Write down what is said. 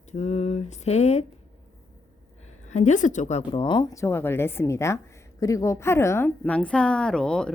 둘, 셋, 한 6조각으로 조각을 냈습니다. 그리고 팔은 망사로.